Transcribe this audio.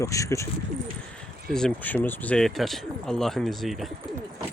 Çok şükür. Bizim kuşumuz bize yeter. Allah'ın izniyle.